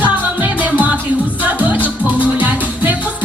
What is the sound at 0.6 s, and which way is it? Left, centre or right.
Music, centre.